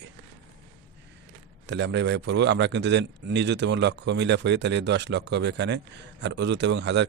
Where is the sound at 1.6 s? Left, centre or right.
Right.